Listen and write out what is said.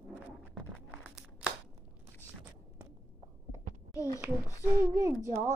Hey, here's your.